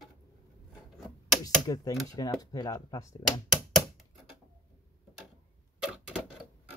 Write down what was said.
Which is a good thing, so you don't have to peel out the plastic then.